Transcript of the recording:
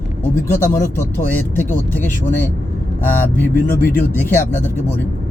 অভিজ্ঞতামূলক তথ্য এর থেকে ওর থেকে শুনে, বিভিন্ন ভিডিও দেখে আপনাদেরকে বলি।